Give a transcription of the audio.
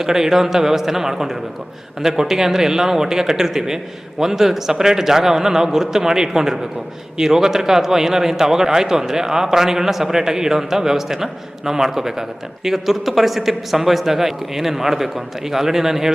ಕಡೆ ಇಡುವಂಥ ವ್ಯವಸ್ಥೆನ ಮಾಡ್ಕೊಂಡಿರಬೇಕು. ಅಂದರೆ ಕೊಟ್ಟಿಗೆ ಅಂದರೆ ಎಲ್ಲಾನು ಒಟ್ಟಿಗೆ ಕಟ್ಟಿರ್ತೀವಿ, ಒಂದು ಸಪರೇಟ್ ಜಾಗವನ್ನು ನಾವು ಗುರುತು ಮಾಡಿ ಇಟ್ಕೊಂಡಿರಬೇಕು. ಈ ರೋಗತ್ರಕ ಅಥವಾ ಏನಾರು ಇಂಥ ಅವಘಡ ಆಯಿತು ಅಂದರೆ ಆ ಪ್ರಾಣಿಗಳನ್ನ ಸಪರೇಟಾಗಿ ಇಡುವಂಥ ವ್ಯವಸ್ಥೆನ ನಾವು ಮಾಡ್ಕೋಬೇಕಾಗತ್ತೆ. ಈಗ ತುರ್ತು ಪರಿಸ್ಥಿತಿ ಸಂಭವಿಸಿದಾಗ ಏನೇನು ಮಾಡಬೇಕು ಅಂತ ಈಗ ಆಲ್ರೆಡಿ ನಾನು.